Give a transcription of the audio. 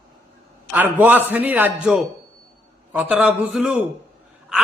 আর গোয়া শ্রেণী রাজ্য। কথাটা বুঝলু?